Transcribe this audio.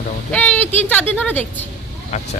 এই 3-4 দিন ধরে দেখছি। আচ্ছা।